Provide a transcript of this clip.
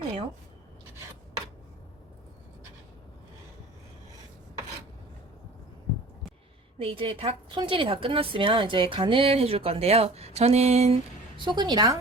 네요. 네, 이제 닭 손질이 다 끝났으면 이제 간을 해줄 건데요. 저는 소금이랑